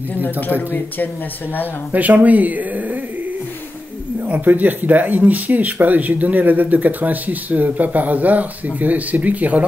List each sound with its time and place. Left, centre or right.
0.1 s speech: left
1.9 s speech: right
4.2 s speech: right